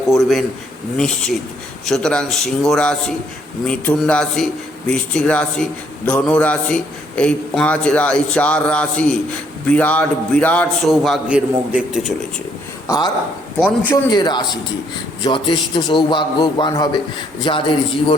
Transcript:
করবেন নিশ্চিত। সুতরাং সিংহ রাশি, মিথুন রাশি, বৃশ্চিক রাশি, ধনু রাশি, এই চার রাশি বিরাট বিরাট সৌভাগ্যের মুখ দেখতে চলেছে। আর পঞ্চম যে রাশিটি যথেষ্ট সৌভাগ্যবান হবে, যাদের জীবন।